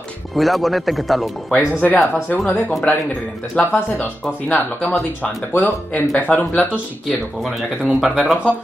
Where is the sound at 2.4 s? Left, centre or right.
Left.